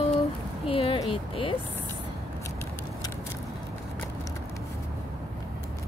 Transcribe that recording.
So here it is.